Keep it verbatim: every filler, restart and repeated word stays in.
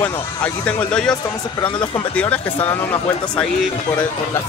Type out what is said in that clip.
Bueno, aquí tengo el dojo, estamos esperando a los competidores que están dando unas vueltas ahí por, por la